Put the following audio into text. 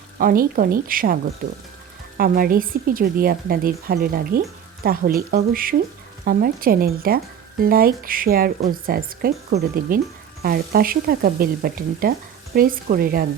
অনেক অনেক স্বাগত। আমার রেসিপি যদি আপনাদের ভালো লাগে তাহলে অবশ্যই আমার চ্যানেলটা লাইক, শেয়ার ও সাবস্ক্রাইব করে দেবেন আর পাশে থাকা বেল বাটনটা প্রেস করে রাখবেন।